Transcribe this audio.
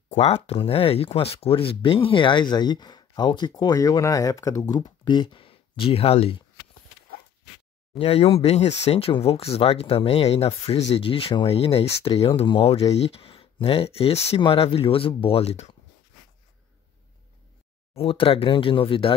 4, né, aí com as cores bem reais aí ao que correu na época do Grupo B de Rally. E aí um bem recente, um Volkswagen também aí na First Edition aí, né, estreando o molde aí, né, esse maravilhoso bólido. Outra grande novidade.